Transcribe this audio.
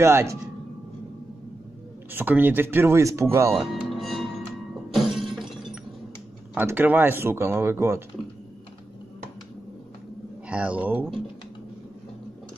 Блять. Сука, меня это впервые испугало. Открывай, сука, Новый год. Hello?